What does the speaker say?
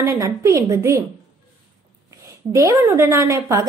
நட்பு என்பது தேவனுடனான பகை.